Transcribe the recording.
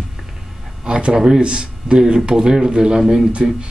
A través del poder de la mente.